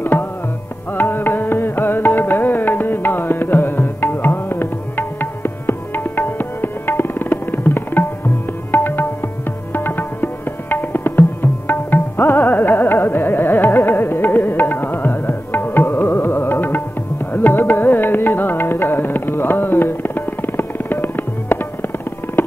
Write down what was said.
(no speech)